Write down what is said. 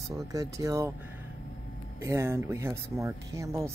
Also a good deal. And we have some more Campbell's.